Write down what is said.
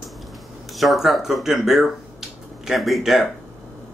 Sauerkraut cooked in beer. Can't beat that.